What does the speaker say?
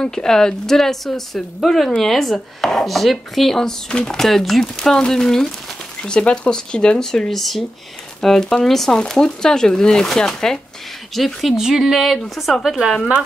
Donc, de la sauce bolognaise. J'ai pris ensuite du pain de mie. Je sais pas trop ce qu'il donne celui-ci. Pain de mie sans croûte. Je vais vous donner les prix après. J'ai pris du lait. Donc ça c'est en fait la marque.